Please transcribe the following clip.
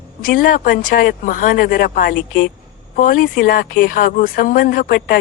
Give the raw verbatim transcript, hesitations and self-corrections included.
ಜಿಲ್ಲಾ ಪಂಚಾಯತ್, ಮಹಾನಗರ ಪಾಲಿಕೆ, ಪೊಲೀಸ್ ಇಲಾಖೆ ಹಾಗೂ ಸಂಬಂಧಪಟ್ಟ.